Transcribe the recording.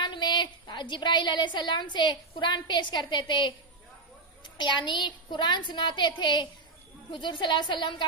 में जिब्राइल अलैहिस्सलाम से कुरान पेश करते थे, यानी कुरान सुनाते थे। हुजूर सल्लल्लाहु अलैहि वसल्लम का।